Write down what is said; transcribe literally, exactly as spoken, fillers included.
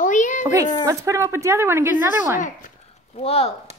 Oh, yeah. Okay, let's put him up with the other one and get another one. Whoa.